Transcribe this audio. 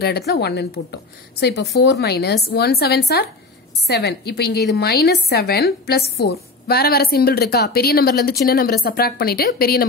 இடத்துல 1 போட்டோம். ஸோ இப்போ 4 minus 1 7 are 7. இப்போ இங்க இது -7 + 4. வேற வேற சிம்பிள் இருக்கா? பெரிய நம்பர்ல இருந்து சின்ன நம்பரை சப்ராக்ட் பண்ணிட்டு பெரிய நம்பர்.